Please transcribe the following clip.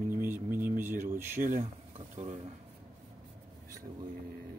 Минимизировать щели, которые, если вы